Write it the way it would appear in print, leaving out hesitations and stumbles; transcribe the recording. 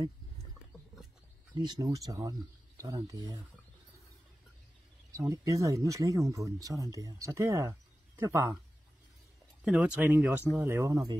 Lige snuse til hånden. Sådan der. Så hun ikke bider i den. Nu slikker hun på den. Sådan der. Så det er bare, det er noget træning, vi også noget laver, når vi